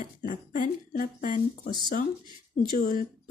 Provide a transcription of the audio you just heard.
880 joule.